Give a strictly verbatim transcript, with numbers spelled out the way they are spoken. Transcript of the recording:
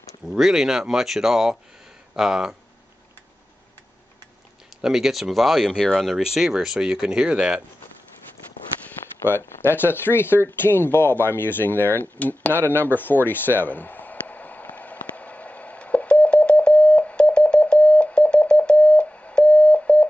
Really not much at all. Uh, let me get some volume here on the receiver so you can hear that. But that's a three thirteen bulb I'm using there, not a number forty-seven.